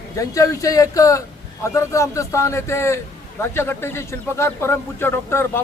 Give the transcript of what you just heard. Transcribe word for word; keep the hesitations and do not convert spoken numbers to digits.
ज्यांच्याविषयी एक आदराचं आमचं स्थान आहे, ते राज्यघटनेचे शिल्पकार परमपूज्य डॉक्टर बाबा.